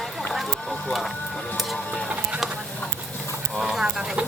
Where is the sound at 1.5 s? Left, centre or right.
Centre.